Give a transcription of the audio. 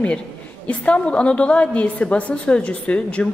İstanbul Anadolu Adliyesi basın sözcüsü.